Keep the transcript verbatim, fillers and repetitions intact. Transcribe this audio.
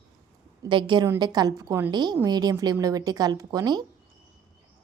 దగ్గరుండే కలుపుకోండి. మీడియం ఫ్లేమ్లో పెట్టి కలుపుకొని.